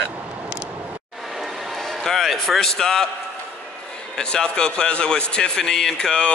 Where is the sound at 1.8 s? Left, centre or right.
Centre.